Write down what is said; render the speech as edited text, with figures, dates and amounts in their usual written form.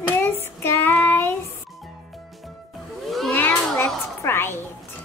This, guys. Now let's fry it.